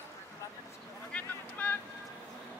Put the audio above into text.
Oke, teman-teman.